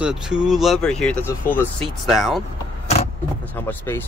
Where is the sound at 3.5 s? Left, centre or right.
Centre.